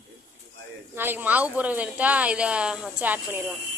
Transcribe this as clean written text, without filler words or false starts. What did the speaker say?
நாளைக்கு மாவு போடுறது எடுத்தால் இதை வச்சு ஆட் பண்ணிடுவேன்.